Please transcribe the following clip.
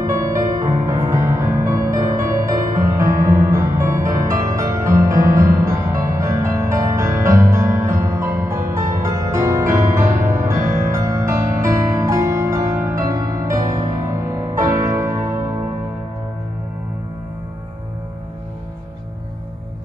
(no speech)